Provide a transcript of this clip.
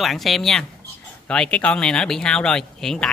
Các bạn xem nha. Rồi cái con này nó bị hao rồi. Hiện tại.